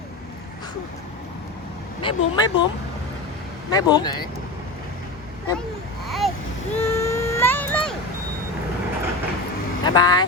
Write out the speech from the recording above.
แม่บุ๋มแม่บุ๋ม แม่บุ๋ม ไหน ไม่ บ๊ายบาย